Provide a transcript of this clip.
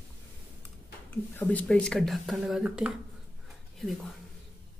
अब इस पर इसका ढक्कन लगा देते हैं। ये देखो।